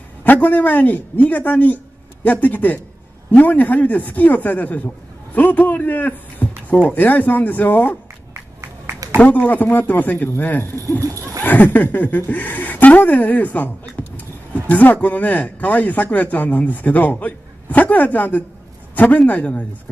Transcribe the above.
105年前に新潟にやってきて、日本に初めてスキーを伝えた人でしょ。その通りです。そう、偉い人なんですよ。行動が伴ってませんけどね。ところでね、レイスさん。実はこのね、可愛いさくらちゃんなんですけど、さくらちゃんって喋んないじゃないですか。